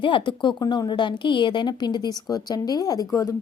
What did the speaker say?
అతుక్కోకుండా ఉండడానికి ఏదైనా పిండి తీసుకోవచ్చండి. అది గోధుమ.